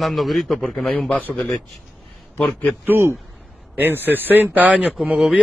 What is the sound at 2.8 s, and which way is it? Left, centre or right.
Speech, right.